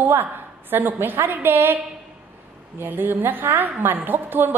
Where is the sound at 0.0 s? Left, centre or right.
Right.